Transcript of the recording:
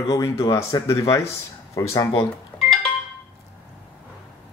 We're going to set the device. For example,